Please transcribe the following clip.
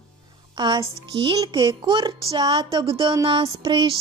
А скільки курчаток до нас прийшло?